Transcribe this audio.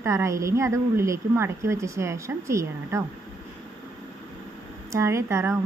എത്താറായില്ല. ഇനി അത് ഉള്ളിലേക്ക് മടക്കി വെച്ച ശേഷം ചെയ്യണം കേട്ടോ. താഴെ എത്താറാവുമ്പോൾ.